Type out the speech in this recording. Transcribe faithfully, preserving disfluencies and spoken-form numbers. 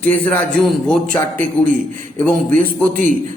তেসরা জুন ভোর চারটে কুড়ি এবং বৃহস্পতি।